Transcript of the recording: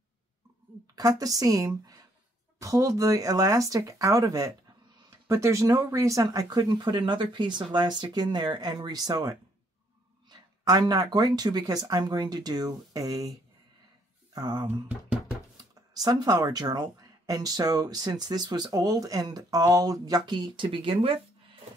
cut the seam, pulled the elastic out of it, but there's no reason I couldn't put another piece of elastic in there and resew it. I'm not going to, because I'm going to do a sunflower journal. And so since this was old and all yucky to begin with,